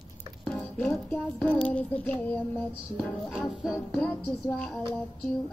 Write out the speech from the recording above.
Look as good as the day I met you. I forget just why I left you.